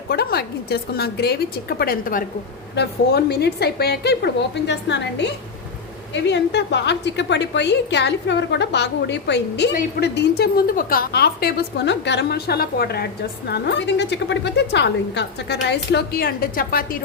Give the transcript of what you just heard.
కూడా మగ్గించేసుకుందాం గ్రేవీ చిక్కపడేంత వరకు. 4 మినిట్స్ అయిపోయాక ఇప్పుడు ఓపెన్ చేస్తున్నానండి. గ్రేవీ అంతా బాగా చిక్కపడిపోయి క్యాలీఫ్లవర్ కూడా బాగా ఉడిపోయింది. ఇప్పుడు దించే ముందు ఒక half table spoon garam masala powder add చేస్తున్నాను. ఈ విధంగా చిక్కపడిపోతే చాలు. ఇంకా చక్కగా రైస్లోకి అంటే చపాతీ,